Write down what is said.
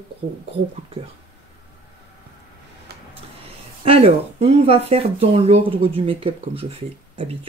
Gros, gros coup de cœur. Alors, on va faire dans l'ordre du make-up comme je fais habituellement.